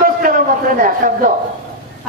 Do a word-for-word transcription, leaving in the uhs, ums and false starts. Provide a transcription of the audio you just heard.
ಅದಕ್ಕೋಸ್ಕರ ಮಾತ್ರನೇ ಆ ಶಬ್ದ.